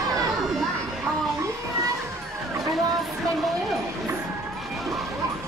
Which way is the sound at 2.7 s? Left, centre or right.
Centre.